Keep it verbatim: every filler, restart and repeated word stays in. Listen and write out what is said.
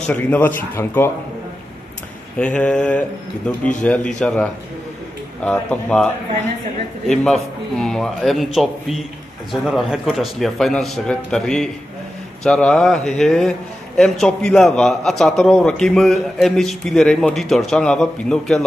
Sarina va chi thang ko he he pino bi je li chara a tama M M Chopi General Headquarters lia Finance Secretary chara he he M Chopi la va a chatro ra kim M H P le re monitor changa va pino ke.